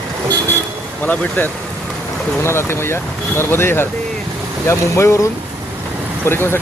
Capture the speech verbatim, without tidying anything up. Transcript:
मला भेटत आहेत शोभना दाते मैया, नर्मदे हर. या मुंबईवरून परिक्रमेसाठी.